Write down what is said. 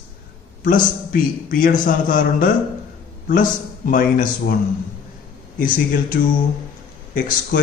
Plus p, പിയുടെ സ്ഥാനത്ത് ആറുണ്ട്? Plus minus 1 is equal to x square.